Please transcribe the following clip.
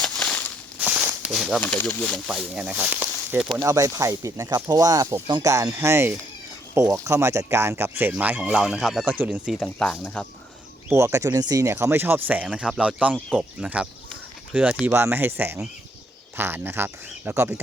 จะเห็นว่ามันจะยุบๆลงไปอย่างเงี้ยนะครับ เหตุผลเอาใบไผ่ปิดนะครับ เพราะว่าผมต้องการให้ ปลวกเข้ามาจัดการกับเศษไม้ของเรานะครับ แล้วก็จุลินทรีย์ต่างๆนะครับ ปลวกกับจุลินทรีย์เนี่ยเขาไม่ชอบแสงนะครับ เราต้องกบนะครับ เพื่อที่ว่าไม่ให้แสง ผ่านนะครับ แล้วก็เป็น